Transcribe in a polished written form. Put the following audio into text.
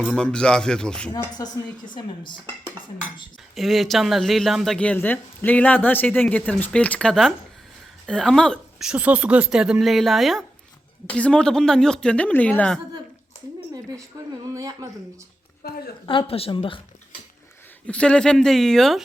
O zaman bize afiyet olsun. Kısasını iyi kesememişiz. Evet canlar, Leyla'm da geldi. Leyla da şeyden getirmiş, Belçika'dan. Ama şu sosu gösterdim Leyla'ya. Bizim orada bundan yok diyorsun değil mi Leyla? Varsa da bilmiyorum ya, beş görmüyorum. Onu yapmadım hiç. Al paşam bak. Yüksel Efem de yiyor.